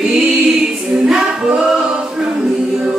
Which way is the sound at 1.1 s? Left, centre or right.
Centre.